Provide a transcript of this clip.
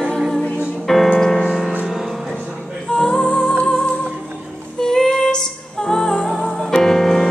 All is calm.